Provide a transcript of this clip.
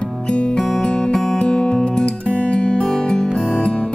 (no speech)